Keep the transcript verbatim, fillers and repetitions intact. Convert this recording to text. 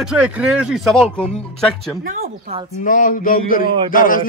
Čovjek reži sa volkom čekćem. Na ovu palicu. No, da udari, da Joj, malo je.